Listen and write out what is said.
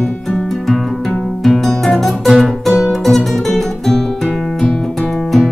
(no speech)